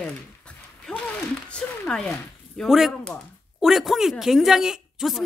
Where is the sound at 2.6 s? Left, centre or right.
Centre.